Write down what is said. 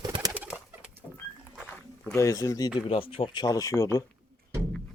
Bu da ezildiydi biraz. Çok çalışıyordu.